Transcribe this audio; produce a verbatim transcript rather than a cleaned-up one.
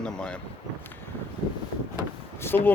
Немає. Салон.